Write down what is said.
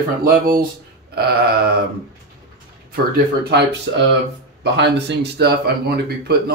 Different levels for different types of behind the scenes stuff I'm going to be putting